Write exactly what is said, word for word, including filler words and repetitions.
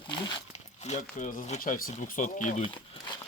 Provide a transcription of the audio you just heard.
Як е, зазвичай всі двохсотки йдуть.